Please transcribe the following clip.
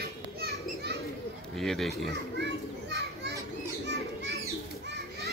ये देखिए।